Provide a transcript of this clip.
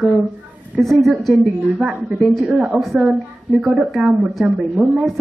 Cơ. Được xây dựng trên đỉnh núi Vặn với tên chữ là Ốc Sơn, núi có độ cao 171 m.